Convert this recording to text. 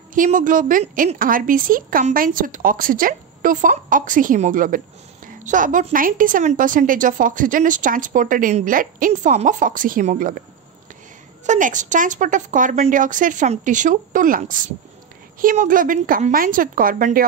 Hemoglobin in RBC combines with oxygen to form oxyhemoglobin. So about 97% of oxygen is transported in blood in form of oxyhemoglobin. So next, transport of carbon dioxide from tissue to lungs. Hemoglobin combines with carbon dioxide.